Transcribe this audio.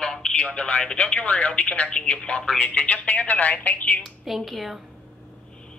Long queue on the line, but don't you worry, I'll be connecting you properly. Okay, just stay on the line. Thank you. Thank you.